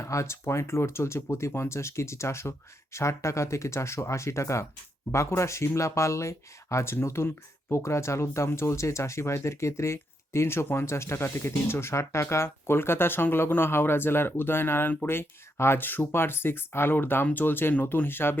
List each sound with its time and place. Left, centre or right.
0.0 s speech: left